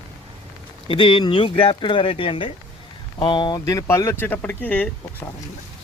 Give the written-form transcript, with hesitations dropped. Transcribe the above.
ఇది new grafted variety అండి. దీని పళ్ళు వచ్చేటప్పటికి ఒకసారి.